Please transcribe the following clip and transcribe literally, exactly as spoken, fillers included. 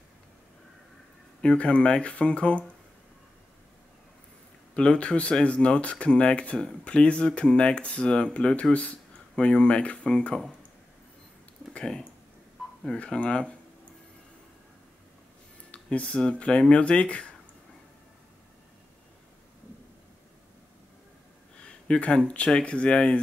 You can make phone call. Bluetooth is not connected. Please connect the Bluetooth when you make phone call. Okay, we hang up. This play music. You can check there is.